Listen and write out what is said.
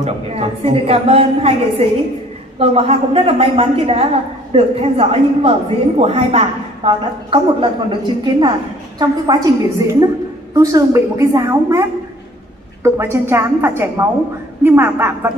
Động nghệ thuật. Xin được cảm ơn hai nghệ sĩ. Vâng, và Hoa cũng rất là may mắn khi đã được theo dõi những vở diễn của hai bạn và đã có một lần còn được chứng kiến là trong cái quá trình biểu diễn, Tú Sương bị một cái giáo mát đụng vào trên trán và chảy máu, nhưng mà bạn vẫn